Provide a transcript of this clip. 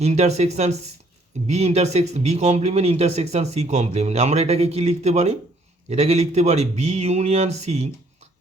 Intersection B complement intersection C complement. আমরা এটাকে কি লিখতে পারি? এটাকে লিখতে পারি B union C.